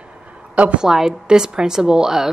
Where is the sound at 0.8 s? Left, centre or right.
Centre.